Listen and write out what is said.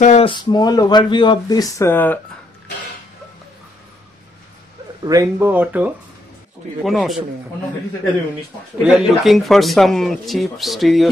A small overview of this Rainbow Auto. কোনো অসুবিধা। We are looking for some cheap stereo.